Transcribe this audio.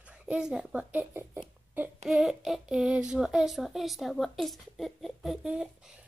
Is that what it is? What is that? What is it?